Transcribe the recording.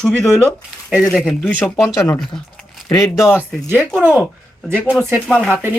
সুবিধা হইলো, এই যে দেখেন 255 টাকা রেট দেওয়া আছে। যে কোনো সেট মাল হাতে।